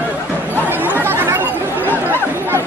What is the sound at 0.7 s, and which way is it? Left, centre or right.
Chatter, right.